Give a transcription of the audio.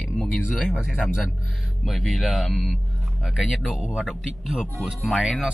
1.500 và sẽ giảm dần, bởi vì là cái nhiệt độ hoạt động tích hợp của máy nó.